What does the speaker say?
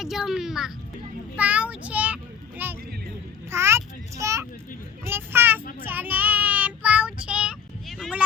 જમવા પાવ છે અને ભાત છે અને છાશ છે અને પાવ છે.